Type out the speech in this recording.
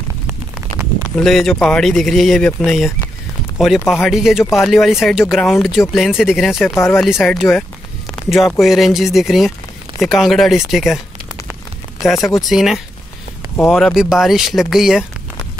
मतलब ये जो पहाड़ी दिख रही है ये भी अपना ही है। और ये पहाड़ी के जो पारली वाली साइड जो ग्राउंड जो प्लेन से दिख रहे हैं, उससे पार वाली साइड जो है, जो आपको ये रेंजेस दिख रही हैं, ये कांगड़ा डिस्ट्रिक्ट है। तो ऐसा कुछ सीन है। और अभी बारिश लग गई है।